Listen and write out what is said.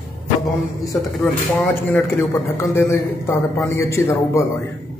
अब हम इसे तकरीबन 5 मिनट के लिए ऊपर ढक्कन दे देंगे ताकि पानी अच्छी तरह उबल आए।